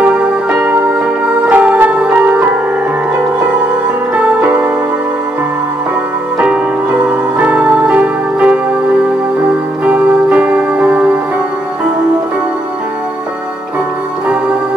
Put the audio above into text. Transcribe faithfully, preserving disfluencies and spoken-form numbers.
(no speech)